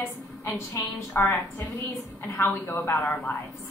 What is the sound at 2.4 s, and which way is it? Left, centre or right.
Speech, left.